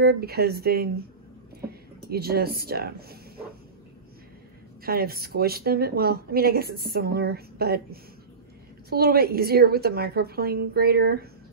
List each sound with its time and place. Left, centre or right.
0.0 s a woman's voice: right
2.0 s a woman's voice: right
4.8 s a woman's voice: right